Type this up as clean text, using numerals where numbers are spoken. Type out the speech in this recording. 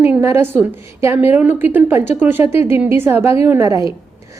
निघणार असून या मिरवणुकीतून पंचक्रोशातील दिंडी सहभागी होणार आहे.